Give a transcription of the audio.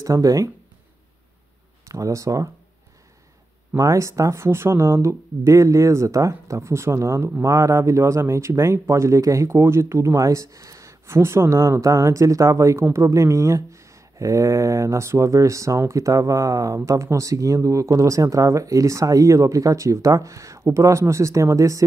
Também, olha só, mas tá funcionando beleza, tá? Tá funcionando maravilhosamente bem, pode ler QR Code e tudo mais funcionando, tá? Antes ele tava aí com um probleminha na sua versão que não tava conseguindo, quando você entrava ele saía do aplicativo, tá? O próximo é o sistema DC.